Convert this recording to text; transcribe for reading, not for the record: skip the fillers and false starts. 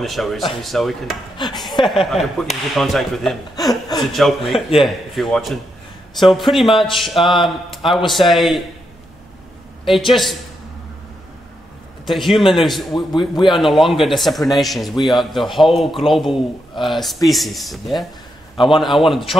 The show recently, so I can put you into contact with him. It's a joke, Mick. Yeah. If you're watching. So pretty much, I would say, it just, the human is, we are no longer the separate nations. We are the whole global species. Yeah. I want to try.